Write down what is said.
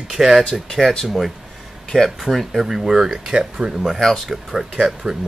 Cats. I had cats in my cat print everywhere. I got cat print in my house. Got cat print in